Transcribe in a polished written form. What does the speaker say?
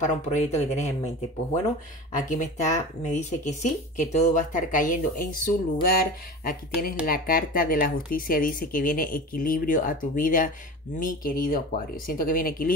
Para un proyecto que tienes en mente. Pues bueno, aquí me dice que sí, que todo va a estar cayendo en su lugar. Aquí tienes la carta de la justicia, dice que viene equilibrio a tu vida, mi querido Acuario. Siento que viene equilibrio.